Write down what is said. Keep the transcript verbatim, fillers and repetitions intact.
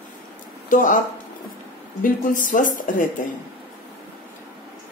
तो आप बिल्कुल स्वस्थ रहते हैं।